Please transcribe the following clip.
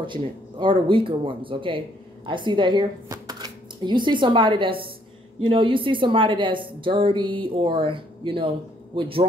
Fortunate or the weaker ones, okay? I see that here. You see somebody that's, you know, you see somebody that's dirty or, you know, withdrawn.